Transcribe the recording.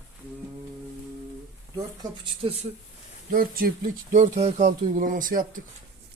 4 kapı çıtası, 4 ceplik, 4 ayak altı uygulaması yaptık.